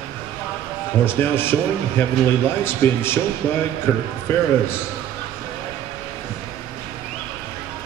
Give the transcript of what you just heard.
Horse now showing Heavenly Lights, being shown by Kirk Ferris.